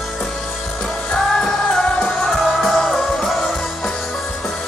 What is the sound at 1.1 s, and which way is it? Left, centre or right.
Music, centre.